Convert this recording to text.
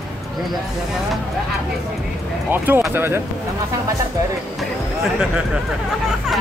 Artis ini. Ojo, aja. Sama pacar baru.